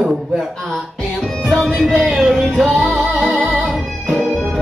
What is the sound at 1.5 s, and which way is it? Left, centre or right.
Music, centre.